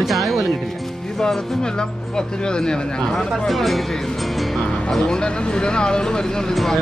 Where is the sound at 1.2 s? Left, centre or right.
Centre.